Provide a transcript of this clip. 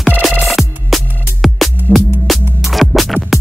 (no speech)